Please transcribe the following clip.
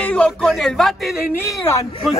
Con el bate de Negan.